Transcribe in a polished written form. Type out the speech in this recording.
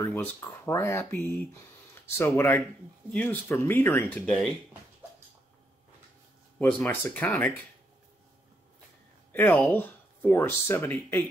Was crappy. So what I used for metering today was my Sekonic L478.